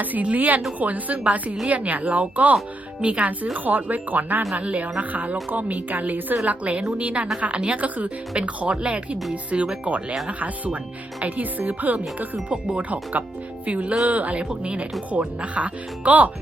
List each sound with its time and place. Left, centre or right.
0.0 s a woman's voice: right
13.7 s speech: right